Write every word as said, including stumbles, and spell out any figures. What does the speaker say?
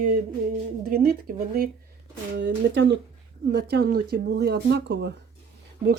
Дві нитки, вони натягнуті, натягнуті були однаково. Бо